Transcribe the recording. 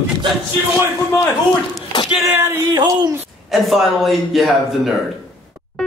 Get that shit away from my hood! Get out of here, Holmes! And finally, you have the nerd.